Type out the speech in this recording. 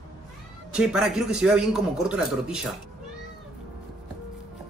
Che, pará, quiero que se vea bien cómo corto la tortilla.